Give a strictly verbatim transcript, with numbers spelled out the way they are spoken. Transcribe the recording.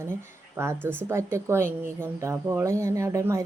പാത്തൂസ് പറ്റ കുഴങ്ങിക്കണ്ടോ. അപ്പോൾ ഓളെ ഞാനവിടെ.